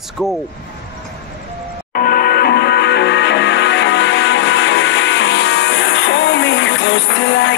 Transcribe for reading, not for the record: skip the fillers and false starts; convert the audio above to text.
Let's go. Hold me close till I